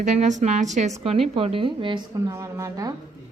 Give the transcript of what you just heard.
విధంగా స్మాష్ చేసుకొని పొడి వేసుకున్నాం అనమాట.